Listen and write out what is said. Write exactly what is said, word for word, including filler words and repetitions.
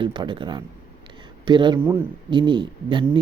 செயல்படுகிறான். பிறர் முன் இனி கண்ணிய.